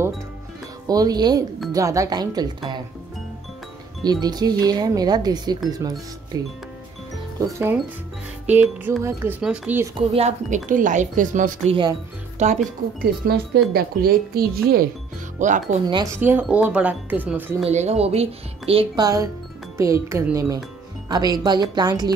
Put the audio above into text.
और ये ज़्यादा टाइम चलता है। ये देखिए, ये है मेरा देसी क्रिसमस ट्री। तो फ्रेंड्स, ये जो है क्रिसमस ट्री, इसको भी आप, एक तो live Christmas tree है तो आप इसको क्रिसमस पे डेकोरेट कीजिए और आपको नेक्स्ट ईयर और बड़ा क्रिसमस ट्री मिलेगा, वो भी एक बार पेंट करने में। आप एक बार ये प्लांट।